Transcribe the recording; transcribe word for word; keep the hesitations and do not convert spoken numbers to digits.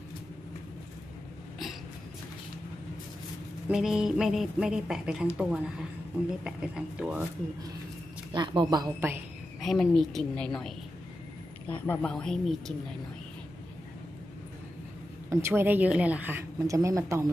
ไม่ได้ไม่ได้ไม่ได้แปะไปทั้งตัวนะคะไม่ได้แปะไปทั้งตัวก็คือ ละเบาๆไปให้มันมีกลิ่นหน่อยๆละเบาๆให้มีกลิ่นหน่อยๆมันช่วยได้เยอะเลยล่ะค่ะมันจะไม่มาตอม